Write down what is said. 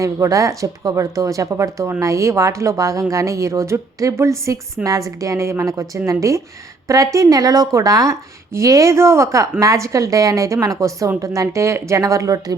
కూడా చెప్పబడుతూ ఉన్నాయి. వాటిలో భాగంగానే ఈరోజు 666 మ్యాజిక్ డే అనేది మనకు వచ్చిందండి. ప్రతి నెలలో కూడా ఏదో ఒక మ్యాజికల్ డే అనేది మనకు వస్తూ ఉంటుంది. అంటే జనవరిలో